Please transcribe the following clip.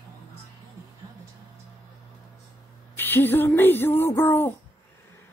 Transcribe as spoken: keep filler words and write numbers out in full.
She's an amazing little girl.